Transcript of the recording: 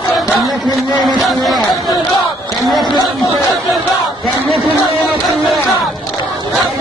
فليكن يوم الثوار، فليكن يوم الثوار.